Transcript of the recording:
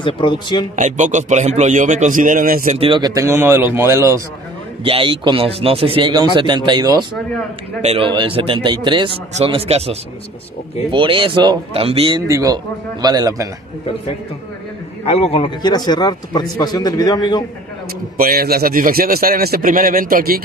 De producción. Hay pocos, por ejemplo, yo me considero en ese sentido que tengo uno de los modelos ya íconos, no sé si llega a un 72, pero el 73 son escasos. Okay. Por eso también digo, vale la pena. Perfecto. ¿Algo con lo que quieras cerrar tu participación del video, amigo? Pues la satisfacción de estar en este primer evento aquí.